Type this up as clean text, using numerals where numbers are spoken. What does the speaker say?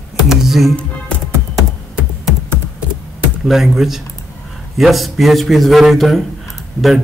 Easy language. Yes, PHP is very the